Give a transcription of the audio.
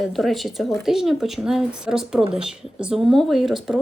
До речі, цього тижня починають розпродаж. Зимовий розпродаж.